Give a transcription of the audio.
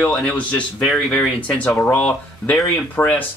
And it was just very, very intense overall. Very impressed.